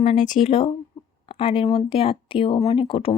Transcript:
মানে ছিল। আর এর মধ্যে আত্মীয় মানে কুটুম।